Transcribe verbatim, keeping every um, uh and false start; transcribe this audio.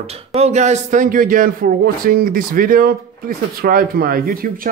Well guys, thank you again for watching this video. Please subscribe to my YouTube channel.